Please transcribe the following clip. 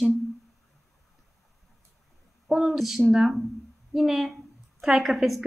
Onun dışında yine tel kafes.